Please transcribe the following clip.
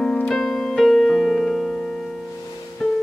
(no speech)